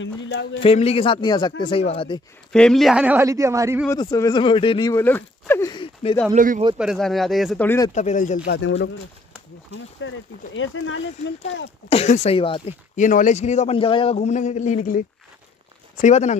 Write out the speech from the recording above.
Family के साथ नहीं आ सकते, सही बात है। फैमिली आने वाली थी हमारी भी, वो तो सुबह सुबह उठे नहीं वो लोग, नहीं तो हम लोग भी बहुत परेशान हो जाते हैं, ऐसे थोड़ी ना इतना पैदल चल पाते हैं वो लोग। समस्या रहती तो ऐसे नॉलेज मिलता है आपको। सही बात है, ये नॉलेज के लिए तो अपन जगह जगह घूमने के लिए निकले, सही बात है ना।